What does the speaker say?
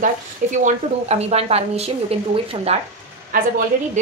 That if you want to do amoeba and paramecium, you can do it from that. As I've already